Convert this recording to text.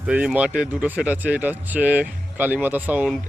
তো এই মাঠে দুটো সেট আছে, এটা হচ্ছে কালীমাতা সাউন্ড।